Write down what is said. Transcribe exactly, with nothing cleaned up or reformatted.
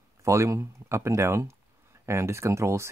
Volume up and down, and this controls